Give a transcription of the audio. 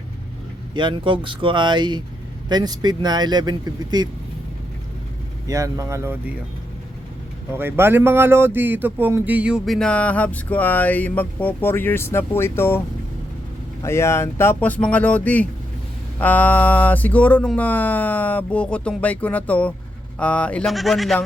Yan, cogs ko ay 10 speed na 1150 teeth. Yan mga lodi. Oh. Okay, bali mga lodi, ito pong GUB na hubs ko ay magpo 4 years na po ito. Ayan, tapos mga lodi, siguro nung nabuo ko tong bike ko na to, ilang buwan lang.